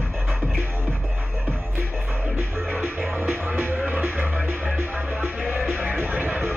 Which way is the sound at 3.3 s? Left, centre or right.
Right.